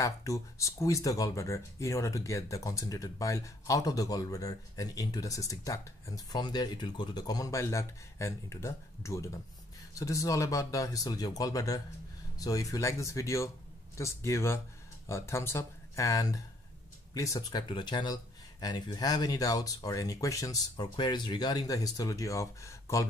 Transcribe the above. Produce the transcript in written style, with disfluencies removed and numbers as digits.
Have to squeeze the gallbladder in order to get the concentrated bile out of the gallbladder and into the cystic duct, and from there it will go to the common bile duct and into the duodenum. So this is all about the histology of gallbladder. So if you like this video, just give a thumbs up and please subscribe to the channel. And if you have any doubts or any questions or queries regarding the histology of gallbladder,